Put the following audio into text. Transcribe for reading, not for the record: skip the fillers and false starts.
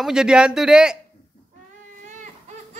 Kamu jadi hantu, Dek.